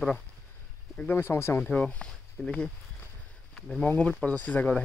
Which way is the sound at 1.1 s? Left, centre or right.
Left.